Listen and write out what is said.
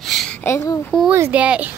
And who is that?